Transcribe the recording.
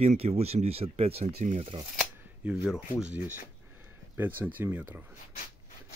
Пенки 85 сантиметров. И вверху здесь 5 сантиметров.